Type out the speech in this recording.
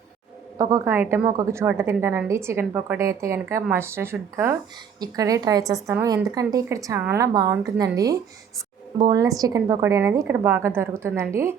ఒక్కొక్క ఐటెం ఒక్కొక్క చోట తింటానండి. చికెన్ పకోడీ అయితే కనుక మస్ట్ షుడ్గా ఇక్కడే ట్రై చేస్తాను, ఎందుకంటే ఇక్కడ చాలా బాగుంటుందండి. బోన్లెస్ చికెన్ పకోడీ అనేది ఇక్కడ బాగా దొరుకుతుందండి.